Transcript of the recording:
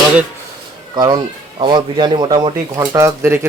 কারণ আমার বিরিয়ানি মোটামুটি ঘন্টা দেড়েকের।